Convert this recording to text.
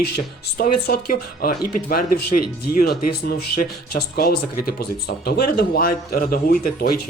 Нижче 100% і підтвердивши дію, натиснувши частково закрити позицію. Тобто ви редагуєте той чи